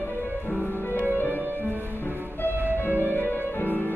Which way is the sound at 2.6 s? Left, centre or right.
Right.